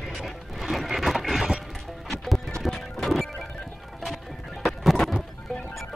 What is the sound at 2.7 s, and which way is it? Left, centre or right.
Music, centre.